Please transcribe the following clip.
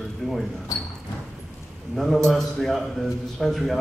Doing that. Nonetheless, the dispensary